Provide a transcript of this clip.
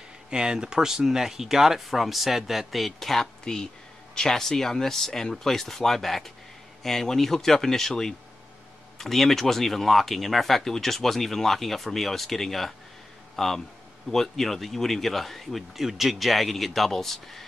And the person that he got it from said that they had capped the chassis on this and replaced the flyback. And when he hooked it up initially, the image wasn't even locking. As a matter of fact, it just wasn't even locking up for me. I was getting a, what you know, you wouldn't even get a, it would jig jag and you get doubles.